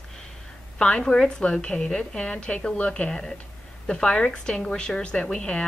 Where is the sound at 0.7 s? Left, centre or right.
Centre.